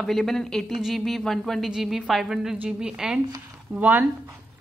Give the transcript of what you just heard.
Available in 80 GB, 120 GB, 500 GB and 1.